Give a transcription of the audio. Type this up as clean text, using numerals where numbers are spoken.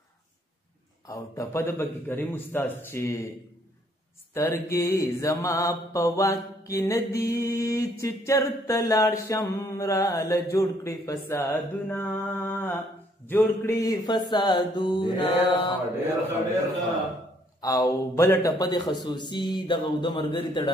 او ټپه ده پکې کریم استاد چې سترګې زما په واک کې نه دي چې چرته لاړ شم، راله جوړ کړي فسادونه، جوړ کړي فسادونه. ډېر ښه، ډېر ښه. او بله ټپه د خصوصي دغه اوده ملګري ته.